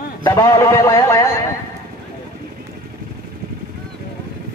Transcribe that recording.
ᱫᱟᱵᱟᱣ ᱟᱞᱚ ᱯᱮ ᱮᱢᱟᱭᱟ।